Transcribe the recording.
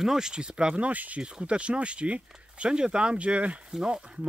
Sprawności, skuteczności wszędzie tam, gdzie no,